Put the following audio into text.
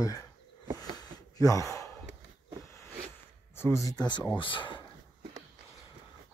Ja, so sieht das aus.